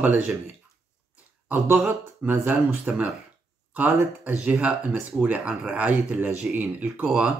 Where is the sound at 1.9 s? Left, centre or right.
Right.